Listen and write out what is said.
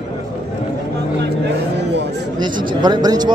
Nechinchi? Birinchi.